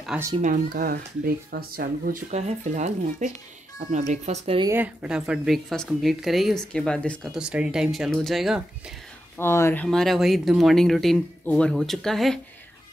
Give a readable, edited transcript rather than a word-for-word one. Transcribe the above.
आशी मैम का ब्रेकफास्ट चालू हो चुका है। फ़िलहाल यहाँ पे अपना ब्रेकफास्ट कर रही है, फटाफट ब्रेकफास्ट कंप्लीट करेगी, उसके बाद इसका तो स्टडी टाइम चालू हो जाएगा। और हमारा वही morning routine over हो चुका है।